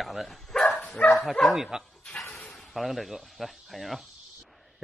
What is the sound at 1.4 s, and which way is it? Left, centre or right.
Speech, centre.